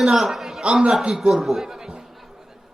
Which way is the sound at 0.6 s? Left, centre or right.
Right.